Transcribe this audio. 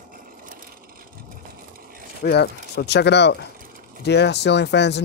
So yeah, so check it out. Deer ceiling fans.